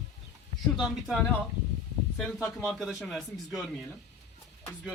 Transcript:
Şuradan bir tane al. Senin takım arkadaşın versin, biz görmeyelim. Biz